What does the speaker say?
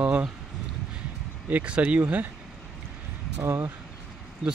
और एक सरयू है और।